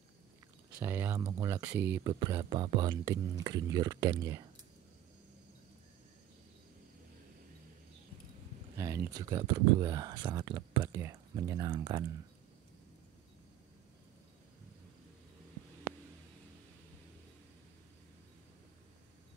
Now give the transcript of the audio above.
Saya mengoleksi beberapa pohon tin Green Jordan ya. Nah, ini juga berbuah sangat lebat ya, menyenangkan.